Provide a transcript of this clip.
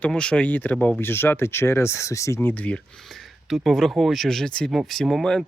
Тому що її треба об'їжджати через сусідній двір. Тут ми, враховуючи вже ці всі моменти,